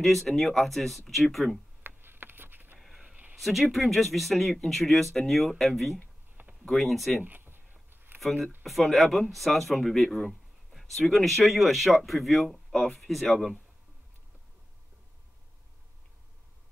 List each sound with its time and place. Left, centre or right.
0.0 s a man's voice: centre
1.8 s a sound: right
3.3 s a man's voice: centre
7.2 s a sound: right
8.4 s speech: right
8.6 s a man's voice: centre